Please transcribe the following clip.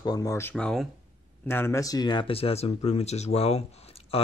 On Marshmallow. Now the messaging app has had some improvements as well.